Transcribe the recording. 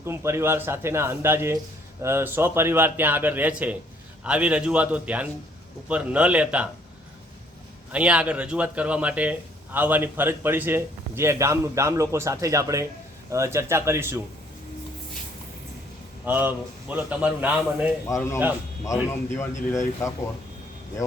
કુટુંબ પરિવાર સાથેના અંદાજે 100 પરિવાર ત્યાં આગળ રહે છે. આવી રજૂઆતો ધ્યાન ઉપર ન લેતા અહીંયા આગળ રજૂઆત કરવા માટે આવવાની ફરજ પડી છે, જે ગામ ગામ લોકો સાથે જ આપણે ચર્ચા કરીશું. બોલો, તમારું નામ અને મારું નામ દીવાનજી લીલાજી ઠાકોર.